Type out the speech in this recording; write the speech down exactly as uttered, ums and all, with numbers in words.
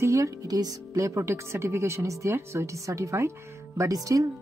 See here, it is Play Protect certification is there, so it is certified, but still.